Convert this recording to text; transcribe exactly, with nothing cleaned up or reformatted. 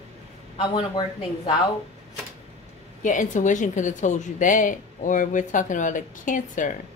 I want to work things out. Your intuition could have told you that. Or we're talking about a Cancer.